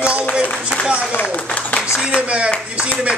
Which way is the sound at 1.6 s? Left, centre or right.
Left.